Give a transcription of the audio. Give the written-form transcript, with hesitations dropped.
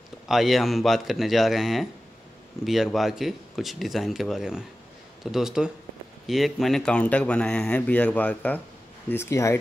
तो आइए हम बात करने जा रहे हैं बियर बार के कुछ डिज़ाइन के बारे में। तो दोस्तों, ये एक मैंने काउंटर बनाया है बियर बार का, जिसकी हाइट।